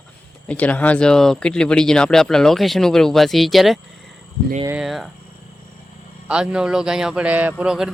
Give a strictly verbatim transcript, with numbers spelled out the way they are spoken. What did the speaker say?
અત્યારે હાજ કેટલી પડી ગઈ ને આપણે આપણા લોકેશન ઉપર ઊભા છીએ અત્યારે. ને આજનો વ્લોગ અહીંયા આપણે પૂરો કરી.